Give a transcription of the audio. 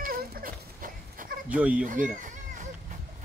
Joy, yogera.